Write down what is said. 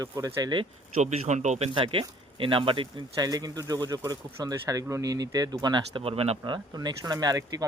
করে চাইলে 24 ঘন্টা ওপেন থাকে এই নাম্বারটি, চাইলে কিন্তু যোগাযোগ করে খুব সুন্দর শাড়িগুলো নিয়ে নিতে দোকানে আসতে পারবেন আপনারা। তো নেক্সট আমি আরেকটি।